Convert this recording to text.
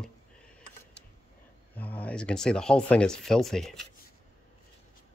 As you can see, the whole thing is filthy.